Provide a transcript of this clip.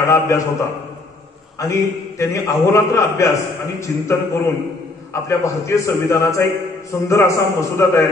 अभ्यास होता आणि त्यांनी अहोरात्र अभ्यास आणि चिंतन करून आपल्या भारतीय संविधानाचा एक सुंदर असा मसुदा तयार.